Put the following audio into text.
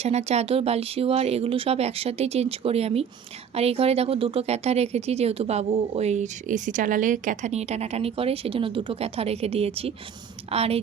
বিছানার চাদর, বালিশি ওয়ার এগুলো সব একসাথেই চেঞ্জ করি আমি। আর এই ঘরে দেখো দুটো ক্যাথা রেখেছি, যেহেতু বাবু ওই এসি চালালে ক্যাথা নিয়ে টানাটানি করে, সেজন্য দুটো ক্যাথা রেখে দিয়েছি। আর এই।